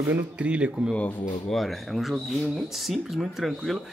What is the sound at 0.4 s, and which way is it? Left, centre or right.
Speech, centre.